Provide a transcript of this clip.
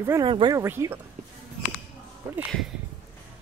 He ran around right over here. What?